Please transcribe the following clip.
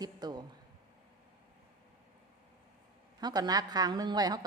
10 ตัว เฮาก็หนักข้างหนึ่งไว้ เฮาก็